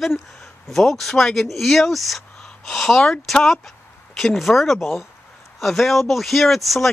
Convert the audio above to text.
Volkswagen EOS Hardtop Convertible, available here at Select.